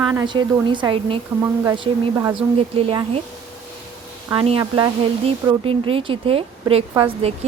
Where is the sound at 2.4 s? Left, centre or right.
Centre.